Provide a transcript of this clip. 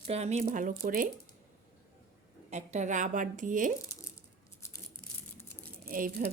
আমি ভালো করে একটা রাবার দিয়ে এইভাবে।